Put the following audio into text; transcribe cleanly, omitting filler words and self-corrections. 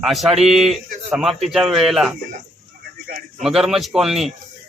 आषाढी समाप्तीच्या वेळेला मगरमच्छ कॉलनी.